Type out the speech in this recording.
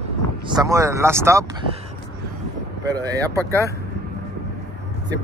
Estamos en el last stop, pero de allá para acá.